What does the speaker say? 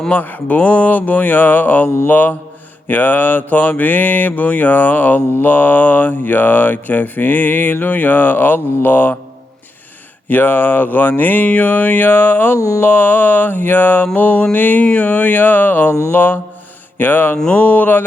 Mahbubu ya Allah, Ya Tabibu ya Allah, Ya Kefilu ya Allah, Ya Ganiyyu ya Allah, Ya Muğniyyu ya Allah, Ya Nur.